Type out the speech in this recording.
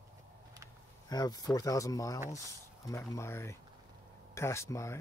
I have 4,000 miles. I'm at my past my